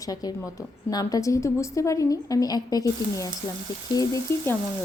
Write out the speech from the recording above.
শাকের মতো। নামটা যেহেতু বুঝতে পারিনি, আমি এক প্যাকেটই নিয়ে আসলাম যে খেয়ে দেখি কেমন।